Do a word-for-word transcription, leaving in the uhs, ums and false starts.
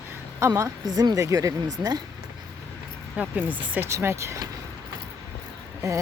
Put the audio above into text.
Ama bizim de görevimiz ne? Rabbimizi seçmek.